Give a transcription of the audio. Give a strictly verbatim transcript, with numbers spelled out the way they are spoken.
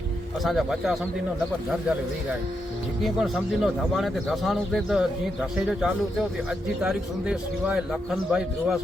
અસાંજા બચ્ચા સમજીનો ન પર ઘર જાલે વહી રહ્યા. જેકી પણ સમજીનો ધબાણે તે ધસાણું તે તો જીં ધસે જો ચાલુ થયો તે અજ जी તારીખ સુધી સિવાય લખનભાઈ ધ્રુવા.